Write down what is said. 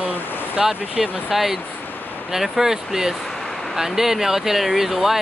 Start to shave my sides in the first place, and then I go tell you the reason why.